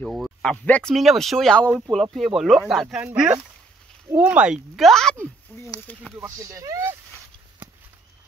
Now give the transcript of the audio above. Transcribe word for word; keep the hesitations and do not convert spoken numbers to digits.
I vex me never show you how we pull up here, but look at this. Oh my God.